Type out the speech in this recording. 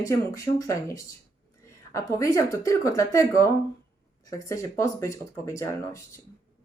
Mógł się przenieść. A powiedział to tylko dlatego, że chce się pozbyć odpowiedzialności.